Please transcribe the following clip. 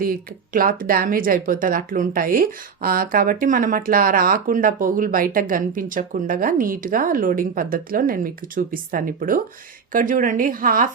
Cloth damage అయిపోతుంది, అట్లుంటాయి. కాబట్టి మనం అట్లా రాకుండా పోగులు బయటకు కనిపించకుండా నీట్గా లోడింగ్ పద్ధతిలో నేను మీకు చూపిస్తాను. ఇప్పుడు ఇక్కడ చూడండి, హాఫ్.